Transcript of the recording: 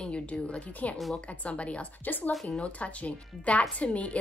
You do, like, you can't look at somebody else, just looking, no touching. That to me